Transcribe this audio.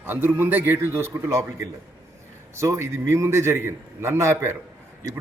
అందరి ముందే గేట్లు దోసుకుంటూ లోపలికి వెళ్ళారు. సో ఇది మీ ముందే జరిగింది, నన్ను ఆపారు. ఇప్పుడు.